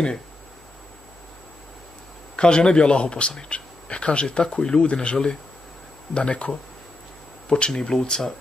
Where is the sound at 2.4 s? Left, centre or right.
Left.